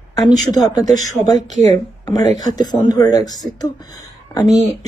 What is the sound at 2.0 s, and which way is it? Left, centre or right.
A woman's voice, centre.